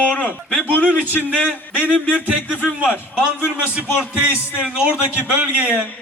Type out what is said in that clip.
Doğru. Ve bunun için de benim bir teklifim var. Bandırmaspor tesislerinin oradaki bölgeye.